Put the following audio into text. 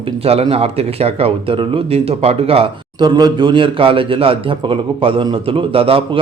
పంపించాలని ఆర్థిక శాఖ ఉత్తర్వులు. దీంతో పాటుగా త్వరలో జూనియర్ కాలేజీల అధ్యాపకులకు పదోన్నతులు. దాదాపుగా.